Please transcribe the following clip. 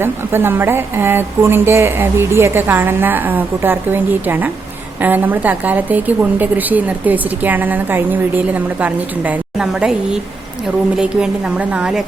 അപ്പം നമ്മുടെ കൂണിന്റെ വീഡിയോ ഒക്കെ കാണുന്ന കൂട്ടുകാർക്ക് വേണ്ടിയിട്ടാണ്. നമ്മൾ തൽക്കാലത്തേക്ക് കൂണിന്റെ കൃഷി നിർത്തി വെച്ചിരിക്കുകയാണെന്നാണ് കഴിഞ്ഞ വീഡിയോയിൽ നമ്മൾ പറഞ്ഞിട്ടുണ്ടായിരുന്നു. നമ്മുടെ ഈ റൂമിലേക്ക് വേണ്ടി നമ്മൾ 4